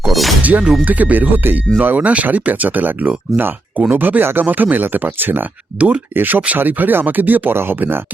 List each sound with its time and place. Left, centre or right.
0.0 s shatter: centre
0.4 s speech: right
7.5 s speech: right